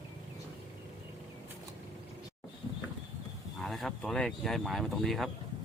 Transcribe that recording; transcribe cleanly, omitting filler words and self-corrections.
มาแล้วครับ ตัวแรกย้ายหมายมาตรงนี้ครับ